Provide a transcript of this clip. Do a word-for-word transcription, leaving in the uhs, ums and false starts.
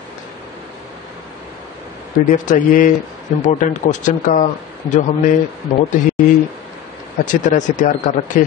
PDF चाहिए important question का, जो हमने बहुत ही अच्छी तरह से तैयार कर रखे।